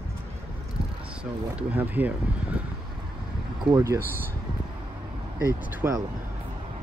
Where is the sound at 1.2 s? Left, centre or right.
Centre.